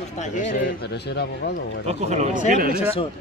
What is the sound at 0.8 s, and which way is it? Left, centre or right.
Speech, left.